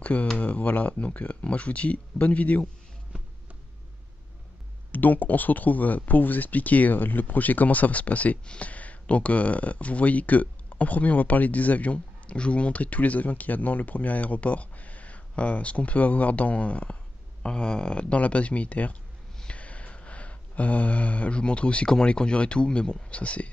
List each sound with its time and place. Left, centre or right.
0.0 s speech: left
4.9 s speech: left
19.4 s a sound: left
21.9 s speech: centre